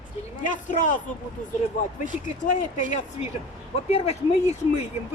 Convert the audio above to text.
Я сразу буду зривати. Ви тільки клеїте, я свіже. Во-первых, ми їх миємо.